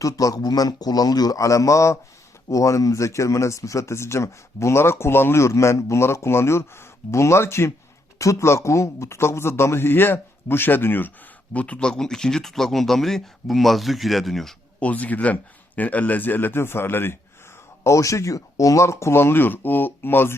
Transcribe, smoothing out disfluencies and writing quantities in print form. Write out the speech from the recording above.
Tutlak bu men kullanılıyor. Alama o hani müzekker, müennes, müfred, tesniye, cem. Bunlara kullanılıyor men. Bunlara kullanılıyor. Bunlar ki tutlaku, bu tutlaku bize damir hiye bu şey dönüyor. Bu tutlakun ikinci tutlakun damiri bu mazükire dönüyor. O zikredilen yani ellezi, elleti ve fe'leri. O şey ki onlar kullanılıyor. O.